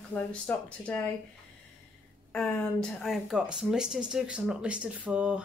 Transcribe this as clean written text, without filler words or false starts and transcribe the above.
A load of stock today, and I have got some listings to do because I'm not listed for